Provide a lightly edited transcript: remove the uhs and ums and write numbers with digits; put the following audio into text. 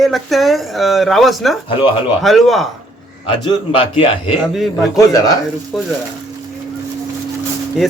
लगता है रावस ना? हलवा, हलवा. हलवा. अजून बाकी आहे. अभी बाकी रुको जरा. है, रुको जरा. ये.